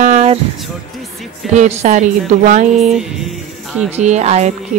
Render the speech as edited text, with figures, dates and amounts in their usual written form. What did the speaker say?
प्यार, ढेर सारी दुआएं कीजिए आयत के।